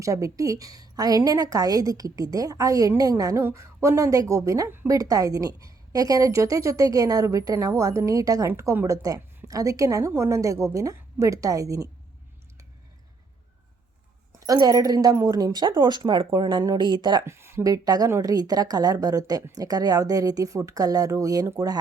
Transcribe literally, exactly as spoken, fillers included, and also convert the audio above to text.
ಬಿಟ್ಟು ಆ ಎಣ್ಣೆನ ಕಾಯೋದಕ್ಕಿಟ್ಟಿದ್ದೆ. ಆ ಎಣ್ಣೆಗೆ ನಾನು ಒಂದೊಂದೇ ಗೋಬಿನ ಬಿಡ್ತಾಯಿದ್ದೀನಿ. ಯಾಕೆಂದರೆ ಜೊತೆ ಜೊತೆಗೆ ಏನಾದ್ರು ಬಿಟ್ಟರೆ ನಾವು ಅದು ನೀಟಾಗಿ ಅಂಟ್ಕೊಂಡ್ಬಿಡುತ್ತೆ. ಅದಕ್ಕೆ ನಾನು ಒಂದೊಂದೇ ಗೋಬಿನ ಬಿಡ್ತಾಯಿದ್ದೀನಿ. ಒಂದು ಎರಡರಿಂದ ಮೂರು ನಿಮಿಷ ರೋಸ್ಟ್ ಮಾಡ್ಕೊಳ್ಳೋಣ. ನೋಡಿ, ಈ ಥರ ಬಿಟ್ಟಾಗ ನೋಡಿರಿ ಈ ಥರ ಕಲರ್ ಬರುತ್ತೆ. ಯಾಕಂದರೆ ಯಾವುದೇ ರೀತಿ ಫುಡ್ ಕಲರು ಏನು ಕೂಡ.